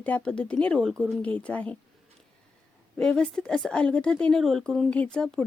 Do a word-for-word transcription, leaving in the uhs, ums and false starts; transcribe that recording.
त्या पद्धतीने रोल करून घ्यायचं आहे. व्यवस्थित असं अलगद हाताने रोल करून घ्यायचं.